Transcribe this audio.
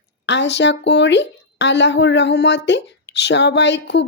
আশা করি আল্লাহর রহমতে সবাই খুব।